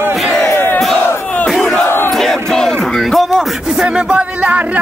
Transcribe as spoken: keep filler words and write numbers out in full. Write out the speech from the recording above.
tres, dos, uno, tiempo. ¿Cómo? Si se me va de la